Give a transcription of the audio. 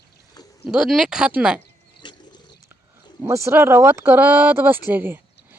दूध मी खात नाही. मसर रवत करत बसलेली.